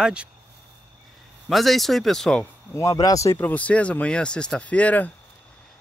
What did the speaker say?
Mas é isso aí, pessoal. Um abraço aí pra vocês. Amanhã, sexta-feira.